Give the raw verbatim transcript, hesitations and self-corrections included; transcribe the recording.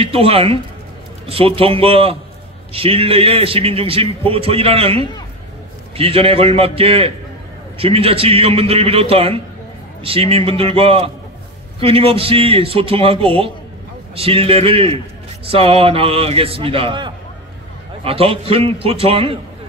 또한 소통과 신뢰의 시민중심 포천이라는 비전에 걸맞게 주민자치위원분들을 비롯한 시민분들과 끊임없이 소통하고 신뢰를 쌓아나가겠습니다. 더 큰 포천.